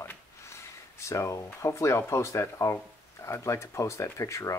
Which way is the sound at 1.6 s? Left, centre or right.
Left.